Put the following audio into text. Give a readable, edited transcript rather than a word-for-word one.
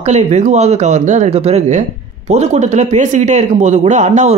மக்களை வெகுவாக கவர்ந்து அதற்கு பிறகு பொதுக்கூட்டத்தில் பேசிக்கிட்டே இருக்கும்போது கூட அண்ணா ஒரு